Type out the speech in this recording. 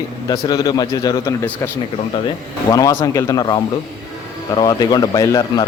దశరథుడు మధ్య జరుగుతున్న డిస్కషన్ ఇక్కడ ఉంటుంది. వనవాసంకి వెళ్తున్న రాముడు, తర్వాత ఇగోండి బయలుదేరుతున్నారు.